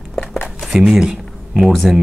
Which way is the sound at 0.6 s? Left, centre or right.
Centre.